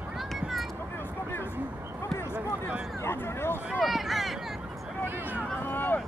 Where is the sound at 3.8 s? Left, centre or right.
Centre.